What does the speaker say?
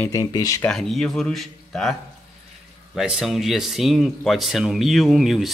Tem peixes carnívoros, tá? Vai ser um dia assim, pode ser no 1000, 1100.